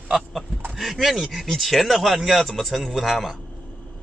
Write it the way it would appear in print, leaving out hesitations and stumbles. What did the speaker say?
因为你钱的话，应该要怎么称呼他嘛？